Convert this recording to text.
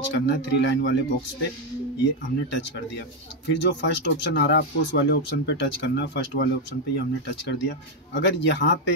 करना है, three line वाले बॉक्स पे ये हमने टच कर दिया। फिर जो फर्स्ट ऑप्शन आ रहा है आपको उस वाले ऑप्शन पे टच करना है, फर्स्ट वाले ऑप्शन पे ये हमने टच कर दिया। अगर यहाँ पे।